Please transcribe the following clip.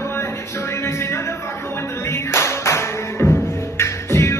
Shorty mixing up the vodka with the liquor.